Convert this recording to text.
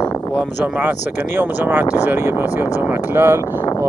ومجمعات سكنية ومجمعات تجارية بما فيها مجمع كلال.